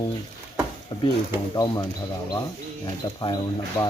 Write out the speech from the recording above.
အပြည့်အစုံတောင်းပန်ထားတာပါ။တဖိုင်ကိုနှစ်ပါ။